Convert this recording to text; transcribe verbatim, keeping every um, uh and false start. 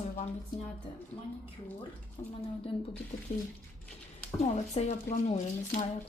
Вам відзняти манікюр. У мене один буде такий, ну, але це я планую, не знаю, як.